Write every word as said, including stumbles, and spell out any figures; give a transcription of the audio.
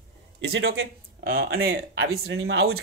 Is it okay? અને આવી શ્રેણીમાં આવું જ.